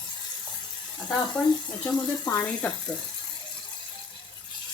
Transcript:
आता आपण याच्यामध्ये पाणी टाकतो.